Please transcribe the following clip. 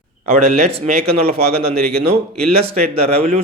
അവിടെ let's make എന്നുള്ള ഭാഗം തന്നിരിക്കുന്നു. Illustrate the revolution.